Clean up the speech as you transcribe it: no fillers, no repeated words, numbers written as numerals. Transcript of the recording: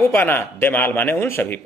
पाना, देमाल माने उन सभी।